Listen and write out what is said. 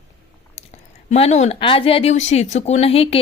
म्हणून आज या दिवशी चुकूनही.